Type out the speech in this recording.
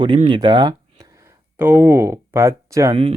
불입니다. 또우, 밭전,